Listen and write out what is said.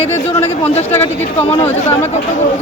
এদের জন্য নাকি 50 টাকা টিকিট কমানো হয়েছে, তো আমরা কত।